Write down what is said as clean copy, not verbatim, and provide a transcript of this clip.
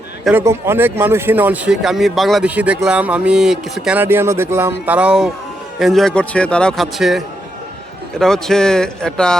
এরকম অনেক মানুষই নন শিখ। আমি বাংলাদেশি দেখলাম, আমি কিছু ক্যানাডিয়ানও দেখলাম, তারাও এনজয় করছে, তারাও খাচ্ছে। এটা হচ্ছে একটা।